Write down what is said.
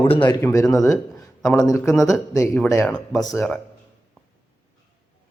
നിന്നായിരിക്കും വരുന്നത്. നമ്മൾ നിൽക്കുന്നത് ദേ ഇവിടെയാണ് ബസ് കയറാൻ.